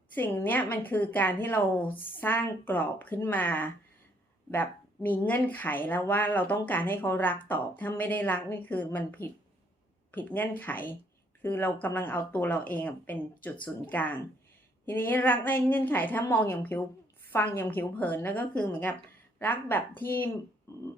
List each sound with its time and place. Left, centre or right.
0.1 s speech: left